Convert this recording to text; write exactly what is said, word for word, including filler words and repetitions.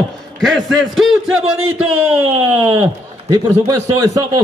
Que se escuche bonito. Y por supuesto estamos.